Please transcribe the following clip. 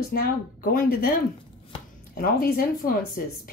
Now going to them. And all these influences.